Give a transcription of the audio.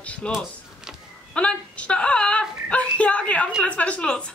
Schluss. Oh nein, stopp. Ah! Ja, okay, Abschluss, fertig, los.